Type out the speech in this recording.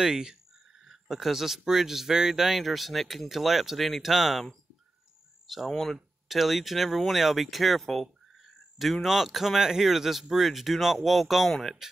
Because this bridge is very dangerous and it can collapse at any time. So I want to tell each and every one of y'all, be careful. Do not come out here to this bridge. Do not walk on it.